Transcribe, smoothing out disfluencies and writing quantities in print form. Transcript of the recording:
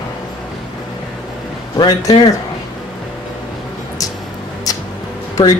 Right there. Pretty